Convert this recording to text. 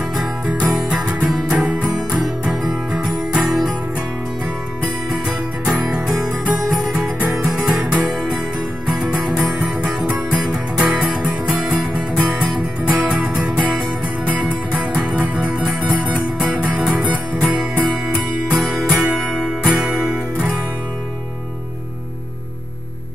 (no speech)